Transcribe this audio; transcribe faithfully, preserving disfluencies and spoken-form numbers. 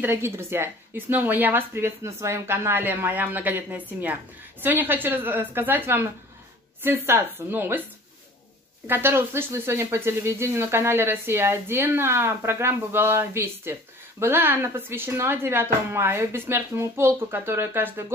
Дорогие друзья, и снова я вас приветствую на своем канале «Моя многодетная семья». Сегодня хочу рассказать вам сенсацию, новость, которую услышала сегодня по телевидению на канале «Россия один». Программа была «Вести». Была она посвящена девятому мая, бессмертному полку, который каждый год